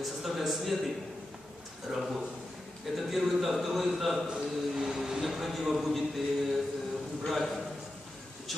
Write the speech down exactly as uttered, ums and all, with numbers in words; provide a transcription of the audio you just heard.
Составлять сметы работ. Это первый этап. Второй этап: э, необходимо будет э, э, убрать.